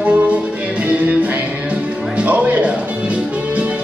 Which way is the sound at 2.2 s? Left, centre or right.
Right.